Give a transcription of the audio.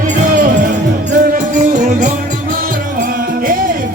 એ.